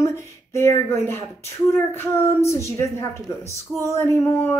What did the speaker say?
They're going to have a tutor come so she doesn't have to go to school anymore.